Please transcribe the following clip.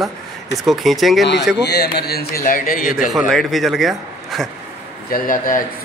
इसको खींचेंगे नीचे को, ये इमरजेंसी लाइट है, ये देखो लाइट भी जल गया, जल जाता है।